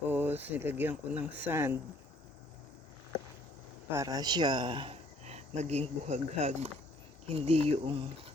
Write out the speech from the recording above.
Tapos nilagyan ko ng sand para siya maging buhaghag. Hindi yung